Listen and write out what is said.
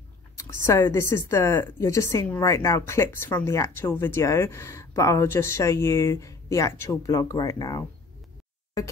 So this is you're just seeing right now clips from the actual video, but I'll just show you the actual blog right now.